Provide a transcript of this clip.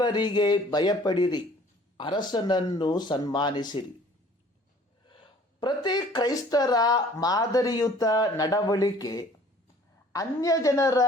ದೇವರಿಗೆ ಭಯಪಡಿರಿ, ಅರಸನನ್ನು ಸನ್ಮಾನಿಸಿರಿ. ಪ್ರತಿ ಕ್ರೈಸ್ತರ ಮಾದರಿಯುತ ನಡವಳಿಕೆ ಅನ್ಯಜನರ.